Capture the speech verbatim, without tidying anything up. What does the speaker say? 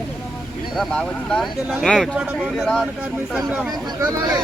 వర్ధిల్లాలి జగ్గిపేట భవన నిర్మాణ కార్మిక సంఘం.